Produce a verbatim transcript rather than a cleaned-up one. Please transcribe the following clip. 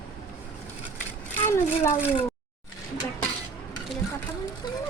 আমি গুলাবো। বেটা, কথা বলতে।